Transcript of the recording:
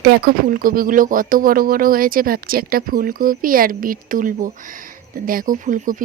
দেখো ফুলকপিগুলো কত বড় বড় হয়েছে, ভাবছি একটা ফুলকপি আর বিট তুলবো। তো দেখো ফুলকপি।